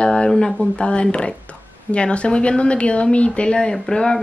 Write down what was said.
A dar una puntada en recto. Ya no sé muy bien dónde quedó mi tela de prueba.